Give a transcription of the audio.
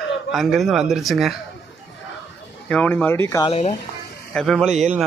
அங்கேருந்து வந்துருச்சுங்க. இவன் மறுபடியும் காலையில் எப்பயும் போல் 7.